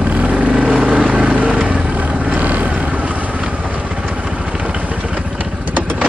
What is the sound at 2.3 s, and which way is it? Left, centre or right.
Vehicle, right.